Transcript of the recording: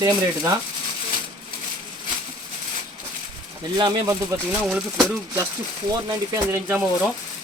Same rate தான். எல்லாமே வந்து பார்த்தீங்கன்னா உங்களுக்கு வெறும் ஜஸ்ட் 495 அந்த ரேஞ்ச் தான் வரும்.